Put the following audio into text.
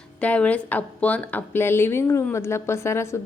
त्यावेळेस आपण आपल्या लिव्हिंग रूममधला पसारासुद्धा.